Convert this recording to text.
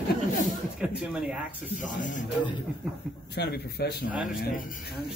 It's got too many axes on it. You know? I'm trying to be professional. I understand.